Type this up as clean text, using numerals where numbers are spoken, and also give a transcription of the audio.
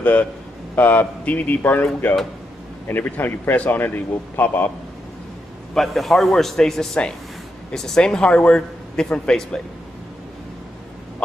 The DVD burner will go, and every time you press on it, it will pop up. But the hardware stays the same. It's the same hardware, different faceplate.